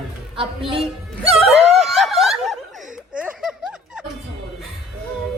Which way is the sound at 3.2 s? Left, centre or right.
Centre.